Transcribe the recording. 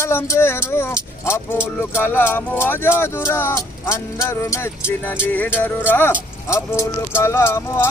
కలాం పేరు అబుల్ కలాము ఆజాదురా, అందరూ మెచ్చిన లీడరురా అబుల్ కలాము.